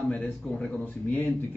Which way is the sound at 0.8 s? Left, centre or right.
Left.